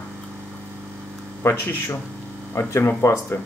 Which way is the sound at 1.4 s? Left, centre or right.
Left.